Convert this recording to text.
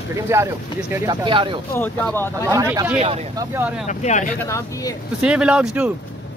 Stadium से आ रहे हो? जी, स्टेडियम के आ रहे हो। ओह क्या बात है। कब के आ रहे हैं? कब के आ रहे हैं? चैनल का नाम की है? तौसीफ व्लॉग्स 2।